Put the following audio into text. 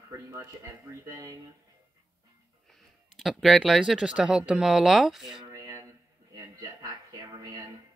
Pretty much everything. Upgrade laser just to hold them all off. Cameraman and Jetpack Cameraman.